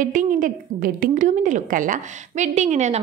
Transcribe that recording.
Wedding ഗ്രൂമിന്റെ ലുക്കല്ല, വെഡ്ഡിങ്ങിന്.